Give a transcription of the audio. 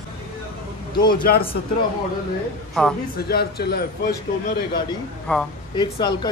2017 model है। 24,000 चला है, फर्स्ट ओनर है गाड़ी। एक साल का।